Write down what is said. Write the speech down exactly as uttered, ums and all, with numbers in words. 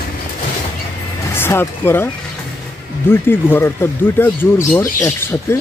ছাদ করা দুইটি ঘর, অর্থাৎ দুইটা জোর ঘর একসাথে।